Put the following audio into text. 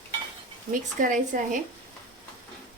Mix करायचं आहे.